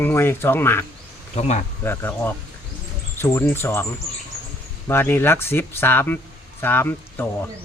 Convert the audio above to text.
หน่วยสองหมาก สองหมาก แล้วก็ออก 02 บาดนี้หลักสิบสามตัว